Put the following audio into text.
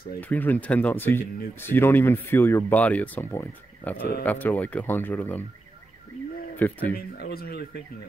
Like 310 dollars. So you don't even feel your body at some point after like 100 of them. Yeah, 50. I mean, I wasn't really thinking it.